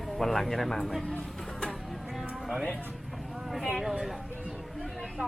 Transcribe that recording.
วันหลังจะได้มาใหม่ ตอนนี้